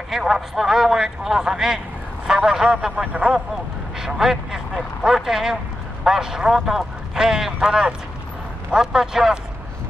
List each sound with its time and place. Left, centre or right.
0.1 s a man's voice: centre